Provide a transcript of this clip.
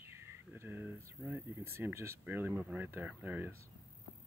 It is right, you can see him just barely moving right there. There he is.